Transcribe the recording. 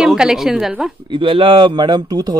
Collections ಅಲ್ವಾ? ಇದು ಎಲ್ಲ ಮೇಡಮ್. ಟೂ.